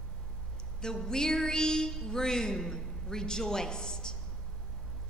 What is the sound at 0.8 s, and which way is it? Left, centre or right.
A woman's voice, centre.